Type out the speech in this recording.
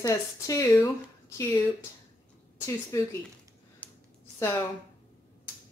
It says too cute, too spooky. So